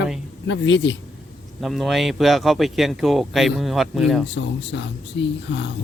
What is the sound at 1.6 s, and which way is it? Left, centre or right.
Speech, centre.